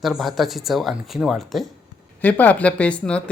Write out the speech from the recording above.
तर भाताची चव आणखीन वाढते. हे पहा, आपल्या पेस्टनं.